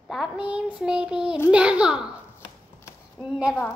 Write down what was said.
That means maybe never. Never.